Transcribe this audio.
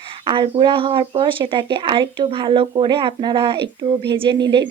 আর গুঁড়া হওয়ার পর সেটাকে আরেকটু ভালো করে আপনারা একটু ভেজে নিলে।